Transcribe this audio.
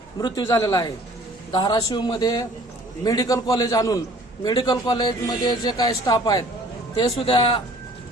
मृत्यू झालेला आहे. धाराशिवमध्ये मेडिकल कॉलेज आणून मेडिकल कॉलेजमध्ये जे काय स्टाफ आहेत ते सुद्धा.